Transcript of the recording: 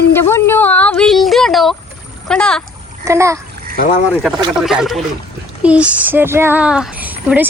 എന്റെ പൊന്നോ, ആ വലുത് കണ്ടോ? കണ്ടാ കണ്ടാ? ഈശ്വരാ, ഇവിടെ.